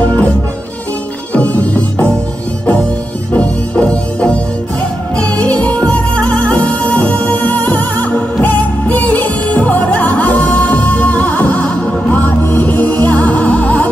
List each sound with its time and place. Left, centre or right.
0.0 s music: left
1.3 s music: centre
3.3 s music: centre